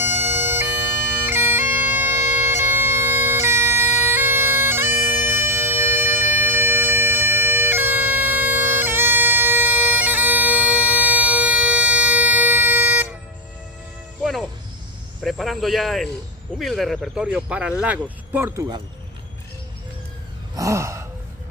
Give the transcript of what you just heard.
Bueno, preparando ya el humilde repertorio para Lagos, Portugal.